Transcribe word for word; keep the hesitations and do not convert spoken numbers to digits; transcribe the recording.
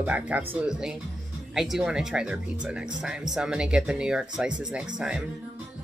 Back, absolutely. I do want to try their pizza next time, so I'm going to get the New York slices next time.